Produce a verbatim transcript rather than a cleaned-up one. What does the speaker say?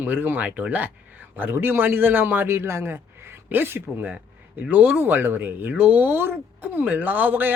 மிருகம் ஆயிட்டோம்ல, மறுபடியும் மனிதனாக மாறிடலாங்க. நேசிப்போங்க. எல்லோரும் வல்லவரே, எல்லோருக்கும் எல்லா வகையான.